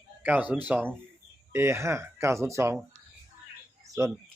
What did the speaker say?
902 A5 902 ส่วน